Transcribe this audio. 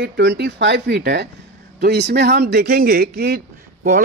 25 feet है। तो इसमें हम देखेंगे कि कॉलम।